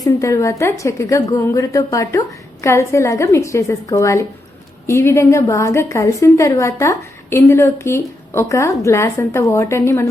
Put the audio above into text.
తర్వాత చక్కగా గోంగూరతో పాటు కలిసేలాగా మిక్స్ చేసేసుకోవాలి. ఈ విధంగా బాగా కలిసిన తర్వాత ఇందులోకి ఒక గ్లాస్ అంత వాటర్ని మనం